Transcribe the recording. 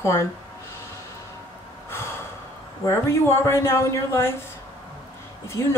Wherever you are right now in your life, if you know